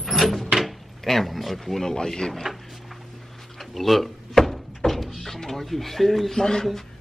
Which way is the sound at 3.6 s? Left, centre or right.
Centre.